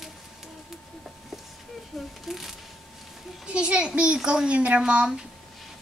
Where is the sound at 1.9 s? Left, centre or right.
Centre.